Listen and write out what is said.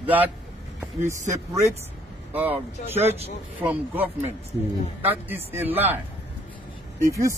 That we separate church from government. That is a lie. If you